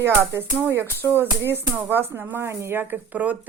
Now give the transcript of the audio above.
Боятись. Ну, якщо, звісно, у вас немає ніяких проти.